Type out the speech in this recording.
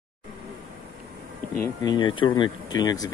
Миниатюрный Кёнигсберг.